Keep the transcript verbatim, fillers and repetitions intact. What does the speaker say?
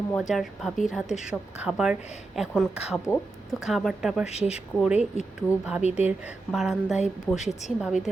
মজার ভাবির হাতের সব খাবার এখন খাবো। তো খাবার টাবার শেষ করে একটু ভাবিদের বারান্দায় বসেছি। ভাবিদের।